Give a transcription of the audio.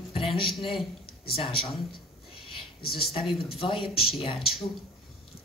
Prężny zarząd zostawił dwoje przyjaciół.